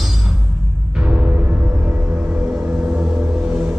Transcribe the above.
(no speech)